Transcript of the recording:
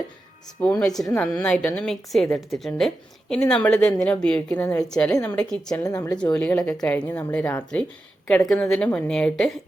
Spoon വെച്ചിട്ട് നന്നായിട്ടൊന്ന് mix ചെയ്തെടുത്തിട്ടുണ്ട്. ഇനി നമ്മളിത് എന്തിനാണ് ഉപയോഗിക്കുന്നതെന്ന് വെച്ചാൽ നമ്മുടെ കിച്ചണിൽ നമ്മൾ ജോലികളൊക്കെ കഴിഞ്ഞ് നമ്മൾ രാത്രി കിടക്കുന്നതിന് മുന്നേ ആയിട്ട്